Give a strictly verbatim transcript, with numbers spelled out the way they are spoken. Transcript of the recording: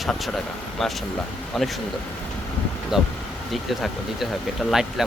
সাতশো টাকা। মার্শাল্লাহ, অনেক সুন্দর। দাও, দিতে থাকো, দিতে থাকো। এটা লাইট।